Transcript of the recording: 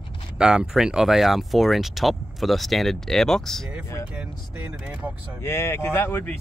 Print of a 4-inch top for the standard airbox. Yeah, if we can. Standard airbox. So yeah, because that would be